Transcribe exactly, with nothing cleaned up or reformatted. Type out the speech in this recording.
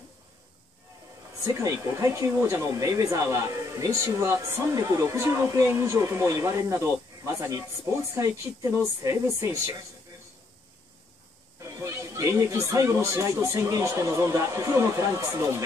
世界ご階級王者のメイウェザーは年収はさんびゃくろくじゅうおくえん以上とも言われるなど、まさにスポーツ界きってのセレブ選手。現役最後の試合と宣言して臨んだ黒のトランクスのメ